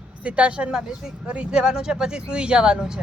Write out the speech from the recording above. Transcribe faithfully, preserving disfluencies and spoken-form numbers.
સિદ્ધાસનમાં બેસી કરી દેવાનું છે, પછી સૂઈ જવાનું છે.